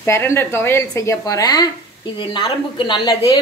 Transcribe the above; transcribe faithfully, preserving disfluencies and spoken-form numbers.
பிரண்டை துவையல் செய்ய போகிறேன். இது நரம்புக்கு நல்லது.